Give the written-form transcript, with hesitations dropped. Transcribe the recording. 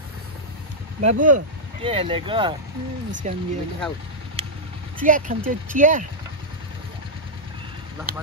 बाबु। के हेलेको? मुस्कान। खाऊ। चिया खान्छ चिया।